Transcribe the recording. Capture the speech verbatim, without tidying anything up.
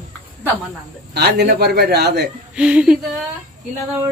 ತಮ್ಮ ನಂದು. ಆ ನಿನ್ನ ಬರ್ಬೇಡ್ರಿ ಅದೇ. ಇದು ಇಲ್ಲದ.